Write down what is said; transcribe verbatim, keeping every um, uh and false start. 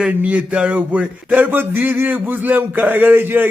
নিয়ে তার উপরে। তারপর ধীরে ধীরে বুঝলাম কারাগারে যারা।